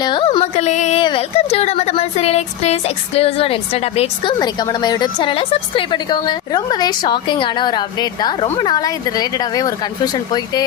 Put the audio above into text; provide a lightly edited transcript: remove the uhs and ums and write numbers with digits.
Hello மக்களே, welcome to நம்ம Tamil serial express. Exclusive and instant அப்டேட்ஸ்க்கு மறக்காம நம்ம யூடியூப் சேனலை சப்ஸ்கிரைப் பண்ணிக்கோங்க. ரொம்பவே ஷாக்கிங்கான ஒரு அப்டேட் தான். ரொம்ப நாளாக இது ரிலேட்டடாகவே ஒரு கன்ஃபியூஷன் போயிட்டே.